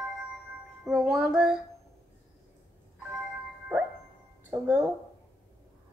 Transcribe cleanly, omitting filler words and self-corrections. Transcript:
Rwanda, Togo.